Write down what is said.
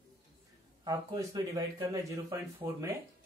आपको इसमें डिवाइड करना है 0.4 में।